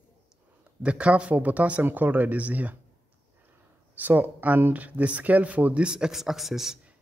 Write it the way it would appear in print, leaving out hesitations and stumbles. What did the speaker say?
The curve for potassium chloride is here. So, and the scale for this x-axis.